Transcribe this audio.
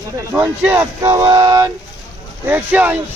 251, 180.